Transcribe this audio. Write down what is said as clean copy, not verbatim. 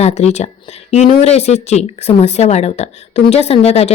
रात्रीच्या इन्युरेसिसची समस्या वाढवतात. तुमच्या संध्याकाळच्या.